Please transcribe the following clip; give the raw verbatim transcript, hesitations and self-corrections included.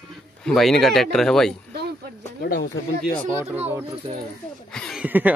भाई इनका ट्रैक्टर है भाई। बड़ा हो सरपंच पाउडर पाउडर।